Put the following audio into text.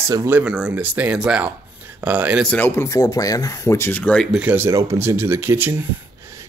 Living room that stands out. And it's an open floor plan, which is great because it opens into the kitchen.